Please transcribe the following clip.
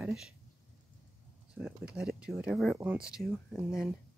Radish. So that we let it do whatever it wants to, and then